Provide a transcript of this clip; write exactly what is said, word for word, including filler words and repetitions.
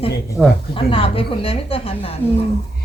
เออ หันหน้าไปพุ่นเลยไม่ต้องหันหน้า อืม